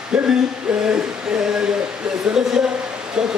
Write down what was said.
Maybe Celestial Church.